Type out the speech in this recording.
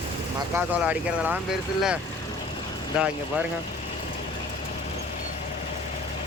மக்காசோளம் அடிக்கிறதெல்லாம் பெருசு இல்லை. இந்தா இங்கே பாருங்க.